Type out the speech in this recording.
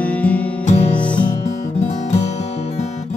(no speech)